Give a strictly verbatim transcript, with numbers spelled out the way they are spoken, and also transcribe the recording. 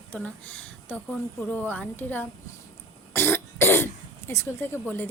না। তখন পুরো আন্টিরা স্কুল থেকে বলে।